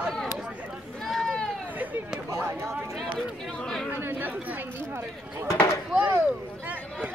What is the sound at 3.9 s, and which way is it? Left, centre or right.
Chatter, right.